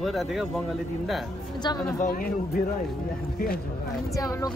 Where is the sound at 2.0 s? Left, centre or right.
Left.